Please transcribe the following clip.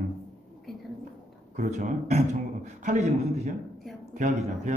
괜찮은 것 같다. 그렇죠. 칼리지는 무슨 뜻이야? 대학. 대학이죠. 대학.